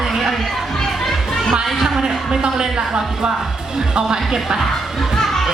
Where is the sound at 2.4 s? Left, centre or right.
Right.